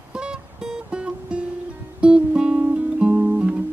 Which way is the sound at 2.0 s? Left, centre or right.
Centre.